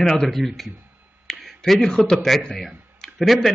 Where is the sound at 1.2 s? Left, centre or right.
Centre.